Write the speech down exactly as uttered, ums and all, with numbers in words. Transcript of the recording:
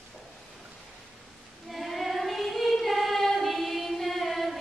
Nelly, Nelly, Nelly.